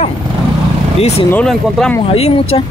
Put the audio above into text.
Y si no lo encontramos ahí, mucha,